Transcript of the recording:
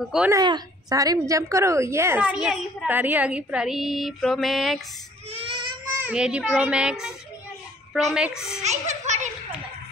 कौन आया? सारे जंप करो। यस, फरारी आ गई, Ferrari pro max. ये जी pro max, pro max.